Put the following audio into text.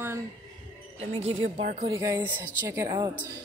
Let me give you a barcode, you guys. Check it out.